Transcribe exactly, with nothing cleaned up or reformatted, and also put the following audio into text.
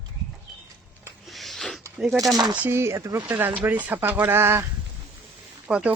এই কটা মানসি এত বড় একটা রাজবাড়ি ছাপা করা কত।